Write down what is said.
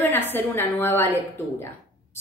Hacer una nueva lectura.